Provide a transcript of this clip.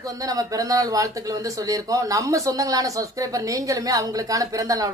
வந்து நம்ம பிறந்தநாள் வாழ்த்துக்கள் வந்து சொல்லியிருக்கோம். நம்ம சொந்தங்களான சப்ஸ்கிரைபர் நீங்களுமே அவங்களுக்கான பிறந்த நாள்.